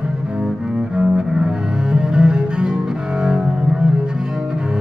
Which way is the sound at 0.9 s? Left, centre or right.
Right.